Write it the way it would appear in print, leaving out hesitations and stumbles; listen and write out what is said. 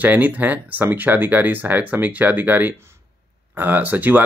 चयनित हैं, समीक्षा अधिकारी, सहायक समीक्षा अधिकारी, सचिवालय।